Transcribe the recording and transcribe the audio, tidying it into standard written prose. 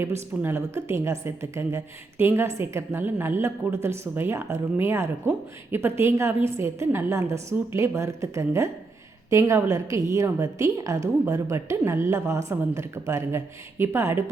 Table spoon அளவுக்கு தேங்காய் சேர்த்துக்கங்க. தேங்காய் சேர்க்கறதுனால நல்ல கூடுதல் சுவையாக அருமையாக இருக்கும். இப்போ தேங்காவையும் சேர்த்து நல்லா அந்த சூட்லேயே வறுத்துக்கங்க. தேங்காவில் இருக்க ஈரம் வற்றி அதுவும் வறுபட்டு நல்ல வாசம் வந்திருக்கு பாருங்கள். இப்போ அடுப்பு